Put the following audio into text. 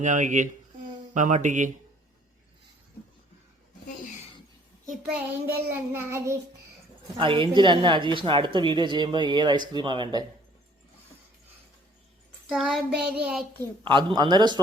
കുഞ്ഞാവയ്ക്ക്, മാമാട്ടിക്ക്. ഇപ്പൊ ഏഞ്ചൽ. ആ, ഏഞ്ചൽ അന്ന അജീഷിന് അടുത്ത വീഡിയോ ചെയ്യുമ്പോൾ ഏത് ഐസ്ക്രീമാ വേണ്ടേ? Strawberry ice cream. അതും അന്നേരം.